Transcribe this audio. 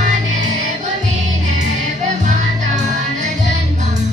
नैव मे नैव माता न जन्म।